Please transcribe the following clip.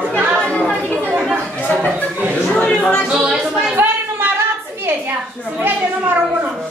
Fără numărat se vede. Se vede numărul 1.